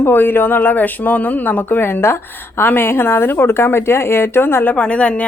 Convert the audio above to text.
പോയില്ലോ എന്നുള്ള വിഷമമൊന്നും നമുക്ക് വേണ്ട. ആ മേഘനാഥന് കൊടുക്കാൻ പറ്റിയ ഏറ്റവും നല്ല പണി തന്നെ.